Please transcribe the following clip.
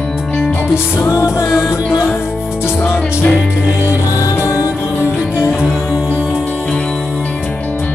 I'll be sober enough to start drinking all over again.